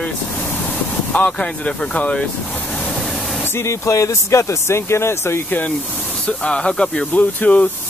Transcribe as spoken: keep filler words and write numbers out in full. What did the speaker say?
All kinds of different colors. C D player, this has got the sync in it, so you can uh, hook up your Bluetooth.